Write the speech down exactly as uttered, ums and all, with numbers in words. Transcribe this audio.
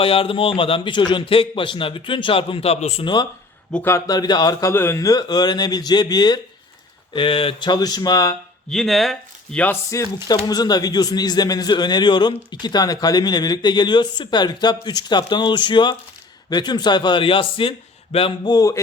Yardım olmadan bir çocuğun tek başına bütün çarpım tablosunu, bu kartlar bir de arkalı önlü, öğrenebileceği bir e, çalışma. Yine Yassi bu kitabımızın da videosunu izlemenizi öneriyorum. İki tane kalemiyle birlikte geliyor. Süper bir kitap. Üç kitaptan oluşuyor. Ve tüm sayfaları Yassil. Ben bu